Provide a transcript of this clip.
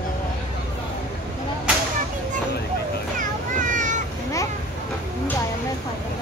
係咩？點解有咩費？